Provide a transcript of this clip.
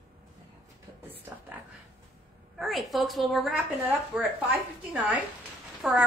I have to put this stuff back. All right, folks, well, we're wrapping it up. We're at 5:59 for our